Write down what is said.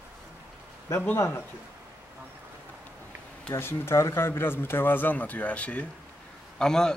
Ben bunu anlatıyorum. Ya şimdi Tarık abi biraz mütevazı anlatıyor her şeyi. Ama